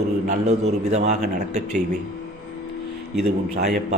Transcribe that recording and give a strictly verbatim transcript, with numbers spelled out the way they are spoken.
ஒரு நல்லதொரு விதமாக நடக்கச் செய்வேன். இது உன் சாயப்பா.